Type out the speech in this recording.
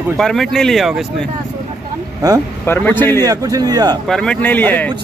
Permit नहीं लिया होगा इसने. हाँ? कुछ नहीं परमिट नहीं लिया. कुछ नहीं लिया. परमिट नहीं लिया है. कुछ.